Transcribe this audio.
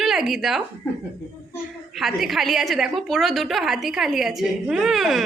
লাগিয়ে দাও। হাতে খালি আছে, দেখো পুরো দুটো হাতি খালি আছে।